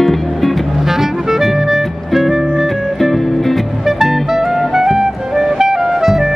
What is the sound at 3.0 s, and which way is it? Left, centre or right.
Music, centre.